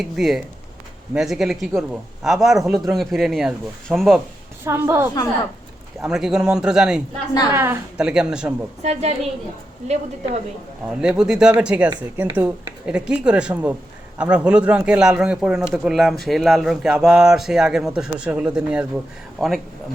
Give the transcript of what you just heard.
দিয়ে ম্যাজিক্যালি কি করব? আবার হলুদ রঙে ফিরে নিয়ে আসবো। সম্ভব? সম্ভব। সম্ভব। আমরা কি কোনো মন্ত্র জানি? না। তাহলে কেমনে সম্ভব? স্যার জানি, লেবু দিতে হবে। ও, লেবু দিতে হবে, ঠিক আছে, কিন্তু এটা কি করে সম্ভব? আমরা হলুদ রঙকে লাল রঙে পরিণত করলাম, সেই লাল রঙকে আবার সেই আগের মতো সর্ষে হলুদে নিয়ে আসবো। অনেক।